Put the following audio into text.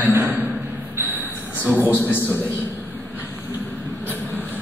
So groß bist du nicht.